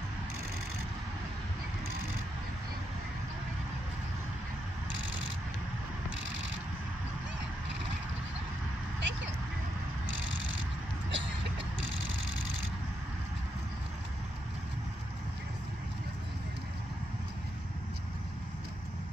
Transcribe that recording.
Thank you.